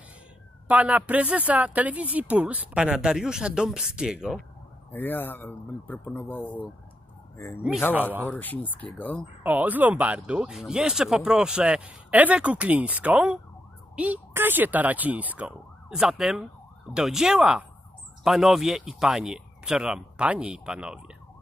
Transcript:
Pana prezesa telewizji Puls, pana Dariusza Dąbskiego. Ja bym proponował Michała Chorosińskiego. O, z Lombardu. Jeszcze poproszę Ewę Kuklińską i Kasię Taracińską. Zatem do dzieła, panowie i panie. Przepraszam, panie i panowie.